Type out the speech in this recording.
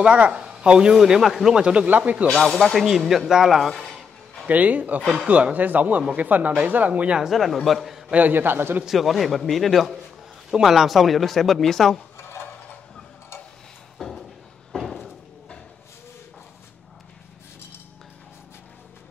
Bác ạ, hầu như nếu mà lúc mà cháu được lắp cái cửa vào, các bác sẽ nhìn nhận ra là cái ở phần cửa nó sẽ giống ở một cái phần nào đấy rất là ngôi nhà rất là nổi bật. Bây giờ hiện tại là cháu được chưa có thể bật mí lên được. Lúc mà làm xong thì cháu được sẽ bật mí sau.